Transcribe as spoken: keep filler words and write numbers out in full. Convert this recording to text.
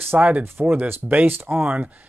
Excited for this based on